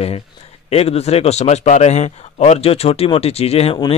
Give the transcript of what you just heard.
हैं, एक दूसरे को समझ पा रहे हैं और जो छोटी मोटी चीज़ें हैं उन्हें।